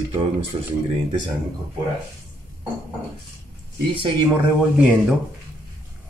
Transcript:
Todos nuestros ingredientes se van a incorporar. Y seguimos revolviendo.